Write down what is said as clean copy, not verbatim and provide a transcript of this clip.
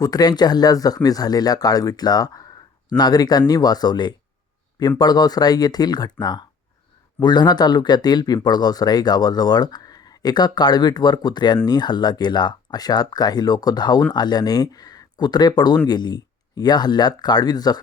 कुत्र्यांच्या हल्ल्यात जखमी झालेल्या काळवीटला नागरिकांनी वाचवले. पिंपळगाव सराई येथील घटना. बुलढाणा तालुक्यातील पिंपळगाव सराई गावाजवळ एका काळवीटवर कुत्र्यांनी हल्ला केला. अशात काही लोक धावून आल्याने कुत्रे पळून गेली. या हल्ल्यात काळवीट जखमी.